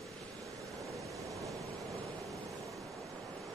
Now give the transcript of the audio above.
(no speech)